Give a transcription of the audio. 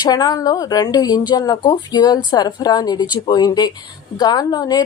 క్షణాల్లో రెండు ఇంజన్లకు ఫ్యూయల్ సరఫరా నిలిచిపోయింది. గాల్లోనే.